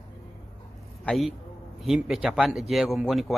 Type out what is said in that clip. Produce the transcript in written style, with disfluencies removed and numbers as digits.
Ayi, himɓe 60 woni ko.